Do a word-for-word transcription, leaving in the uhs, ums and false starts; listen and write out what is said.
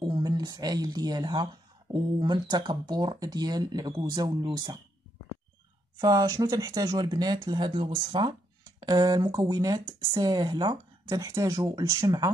ومن الفعايل ديالها ومن التكبر ديال العجوزة واللوسه. فشنو تنحتاجوا البنات لهاد الوصفة؟ آه المكونات ساهله. تنحتاجوا الشمعة.